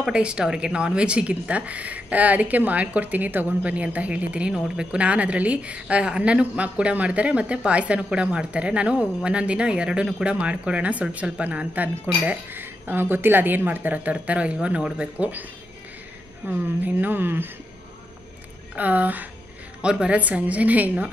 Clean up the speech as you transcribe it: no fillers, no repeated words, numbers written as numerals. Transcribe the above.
ಸಿಕ್ಕಾಪಟ್ಟೆ ಇಷ್ಟ ಅವರಿಗೆ ನಾನ್ ವೆಜ್ಜಿಗಿಂತ. ಅದಕ್ಕೆ ಮಾಡಿಕೊಡ್ತೀನಿ, ತೊಗೊಂಡು ಬನ್ನಿ ಅಂತ ಹೇಳಿದ್ದೀನಿ. ನೋಡಬೇಕು. ನಾನು ಅದರಲ್ಲಿ ಅನ್ನನೂ ಕೂಡ ಮಾಡ್ತಾರೆ ಮತ್ತು ಪಾಯಸನೂ ಕೂಡ ಮಾಡ್ತಾರೆ. ನಾನು ಒಂದೊಂದು ದಿನ ಎರಡನ್ನೂ ಕೂಡ ಮಾಡಿಕೊಡೋಣ ಸ್ವಲ್ಪ ಸ್ವಲ್ಪನ ಅಂತ ಅಂದ್ಕೊಂಡೆ. ಗೊತ್ತಿಲ್ಲ ಅದೇನು ಮಾಡ್ತಾರೋ, ತರ್ತಾರೋ ಇಲ್ವೋ ನೋಡಬೇಕು. ಇನ್ನು ಅವ್ರು ಬರೋದು ಸಂಜೆನೇ ಇನ್ನು.